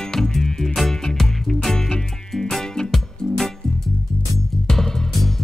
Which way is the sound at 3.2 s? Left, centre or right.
Centre.